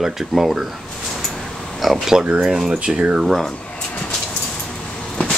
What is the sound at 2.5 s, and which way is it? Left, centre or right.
Speech, right.